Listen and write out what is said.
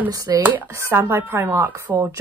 Honestly, stand by Primark for